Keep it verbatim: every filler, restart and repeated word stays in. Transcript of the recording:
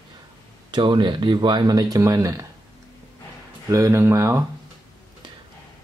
ចូលនេះ device management នេះលើនឹងមក។